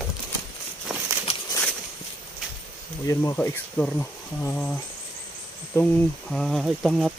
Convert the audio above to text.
So yan mga ka-explore, no. Itong